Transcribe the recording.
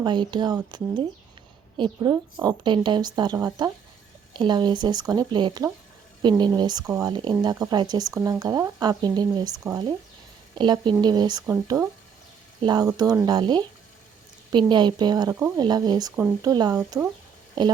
వైట్గా అవుతుంది. ఇప్పుడు ఒక 10 టైమ్స్ తర్వాత ఇలా వేసేసుకొని ప్లేట్లో పిండిని వేసుకోవాలి. ఇందాక ఫ్రై చేసుకున్నాం కదా, ఆ పిండిని వేసుకోవాలి. ఇలా పిండి వేసుకుంటూ లాగుతూ ఉండాలి. పిండి అయిపోయే వరకు ఇలా వేసుకుంటూ లాగుతూ ఇలా.